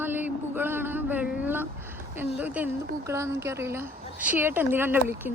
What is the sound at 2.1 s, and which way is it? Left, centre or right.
A woman's voice, centre.